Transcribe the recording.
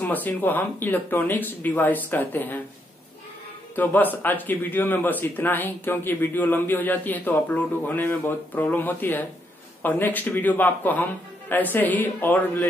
Machine को हम electronics device कहते हैं। तो बस आज की वीडियो में बस इतना ही, क्योंकि वीडियो लंबी हो जाती है तो अपलोड होने में बहुत प्रॉब्लम होती है। और नेक्स्ट वीडियो में आपको हम ऐसे ही और।